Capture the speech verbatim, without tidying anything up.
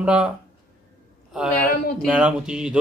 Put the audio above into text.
আমরা মেরামতি। মেরামতি।